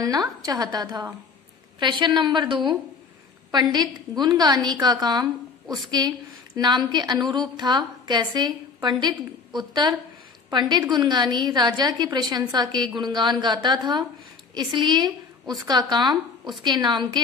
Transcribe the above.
बनना चाहता था। प्रश्न नंबर 2, पंडित गुनगानी का काम उसके नाम के अनुरूप था, कैसे? उत्तर, पंडित गुनगानी राजा की प्रशंसा के गुणगान गाता था, इसलिए उसका काम उसके नाम के